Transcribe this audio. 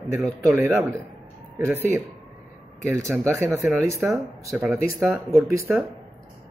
De lo tolerable. Es decir, que el chantaje nacionalista, separatista, golpista,